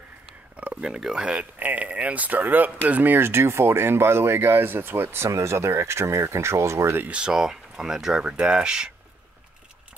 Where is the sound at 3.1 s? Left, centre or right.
Right.